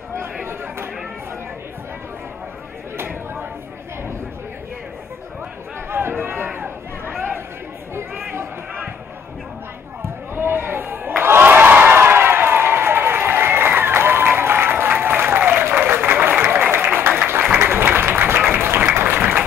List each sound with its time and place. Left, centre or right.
0.2 s chatter: right
3.0 s a sound: right
5.9 s chatter: right
10.3 s crowd: right
15.7 s applause: right